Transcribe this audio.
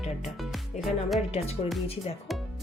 এখানে আমরা রিটাচ করে দিয়েছি, দেখো।